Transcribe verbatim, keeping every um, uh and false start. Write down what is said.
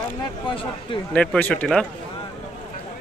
Net পঁয়ষট্টি। Net পঁয়ষট্টি না?